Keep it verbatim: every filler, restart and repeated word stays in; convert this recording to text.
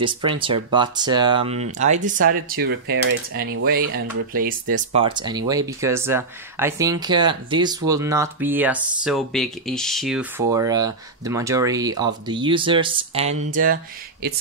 This printer, but um, I decided to repair it anyway and replace this part anyway, because uh, I think uh, this will not be a so big issue for uh, the majority of the users, and uh, it's